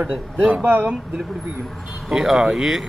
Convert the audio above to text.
ഇത് ഈ ഭാഗം ഇതിൽ പിടിപ്പിക്കും. ഈ